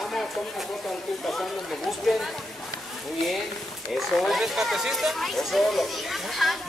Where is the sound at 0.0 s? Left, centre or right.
Centre.